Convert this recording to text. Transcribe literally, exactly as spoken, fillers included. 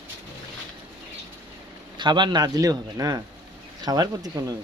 খাবার না দিলেও হবে না, খাবার প্রতি কোনো।